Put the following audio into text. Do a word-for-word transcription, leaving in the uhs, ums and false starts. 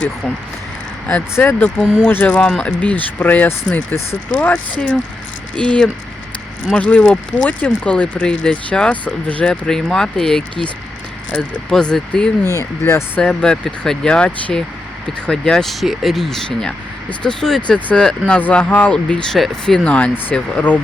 Успіху. Е, Це допоможе вам більш прояснити ситуацію і, можливо, потім, коли прийде час, вже приймати якісь е, позитивні для себе підходячі, підходящі рішення. І стосується це на загал більше фінансів.